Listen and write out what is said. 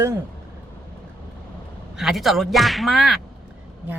ซึ่ง หาที่จอดรถยากมาก